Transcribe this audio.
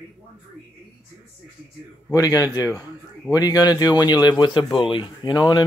What are you going to do? What are you going to do when you live with a bully? You know what I